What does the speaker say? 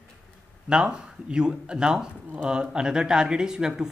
Now another target is you have to